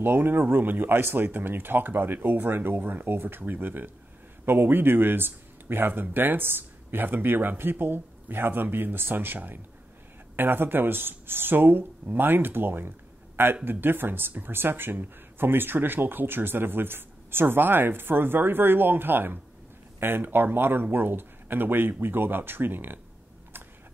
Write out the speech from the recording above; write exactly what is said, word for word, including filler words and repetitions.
Alone in a room and you isolate them and you talk about it over and over and over to relive it. But what we do is we have them dance, we have them be around people, we have them be in the sunshine. And I thought that was so mind-blowing at the difference in perception from these traditional cultures that have lived, survived for a very, very long time, and our modern world and the way we go about treating it.